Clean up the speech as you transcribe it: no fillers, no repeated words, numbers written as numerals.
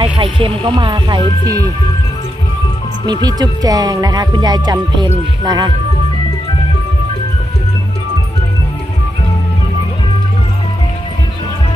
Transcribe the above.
ไข่เค็มก็มาค่ะ FC มีพี่จุ๊บแจงนะคะ คุณยายจันเพนนะคะ